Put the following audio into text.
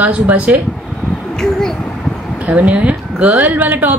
सुबह से क्या बने हुए हैं? गर्ल वाला टॉप।